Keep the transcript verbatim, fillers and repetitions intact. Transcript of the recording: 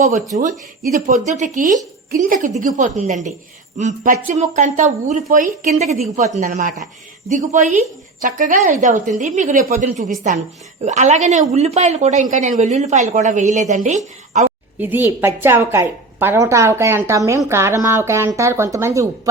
వచ్చు. ఇది పొద్దుటికి కిందకి దిగిపోతుందండి. పచ్చి ముక్క అంతా ఊరిపోయి కిందకి దిగిపోతుంది అనమాట. దిగిపోయి చక్కగా ఇది అవుతుంది. మీకు రేపు పొద్దున చూపిస్తాను. అలాగనే ఉల్లిపాయలు కూడా, ఇంకా నేను వెల్లుల్లిపాయలు కూడా వేయలేదండి. ఇది పచ్చి ఆవకాయ, పరవట ఆవకాయ అంటాం మేము, కారం ఆవకాయ అంటారు కొంతమంది, ఉప్పు.